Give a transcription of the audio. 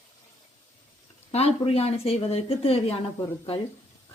இறால் பிரியாணி செய்வதற்கு தேவையான பொருட்கள்: